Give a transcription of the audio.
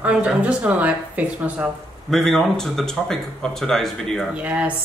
I'm just gonna like fix myself. Moving on to the topic of today's video. Yes.